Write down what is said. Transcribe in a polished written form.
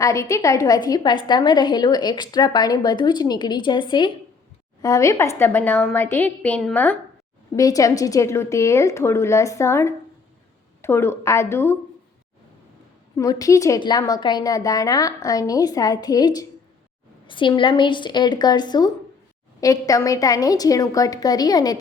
આ રીતે કાઢવાથી પાસ્તામાં રહેલું એક્સ્ટ્રા પાણી બધું જ નીકળી જશે. હવે પાસ્તા બનાવવા માટે એક પેનમાં 2 ચમચી જેટલું તેલ, થોડું લસણ, થોડું આદું, મુઠ્ઠી જેટલા મકાઈના દાણા અને સાથે જ શિમલા મિર્ચ એડ કરશું. એક ટમેટાને ઝીણું કટ કરી અને